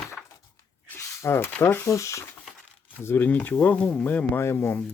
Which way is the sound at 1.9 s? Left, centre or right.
Left.